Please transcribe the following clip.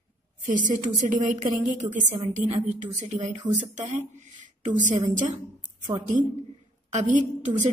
फिर से 2 से डिवाइड करेंगे क्योंकि 17 अभी 2 से डिवाइड हो सकता है। 2 7 जा 14। अभी 2 से।